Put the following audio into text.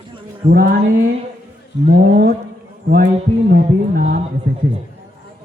কোরআনে মোট কয়টি নবীর নাম এসেছে?